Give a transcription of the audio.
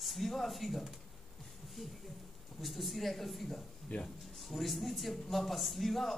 Sliva ali figa? Boste vsi rekli figa? Ja. V resnici ima pa sliva.